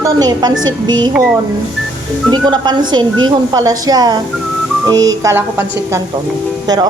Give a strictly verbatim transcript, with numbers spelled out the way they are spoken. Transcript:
Eh, pansit bihon. Hindi ko napansin, bihon pala siya. Eh, kala ko pansit canton. Pero.